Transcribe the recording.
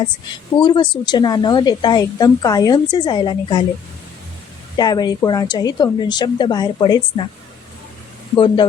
पूर्वसूचना न देता एकदम कायमचे जायला निघाले. त्यावेळी कोणाच्याही तोंडून शब्द बाहेर पडेच ना. गोंदवले.